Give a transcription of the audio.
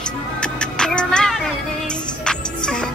In my face.